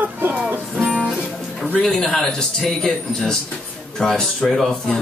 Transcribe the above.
I really know how to just take it and just drive straight off the end.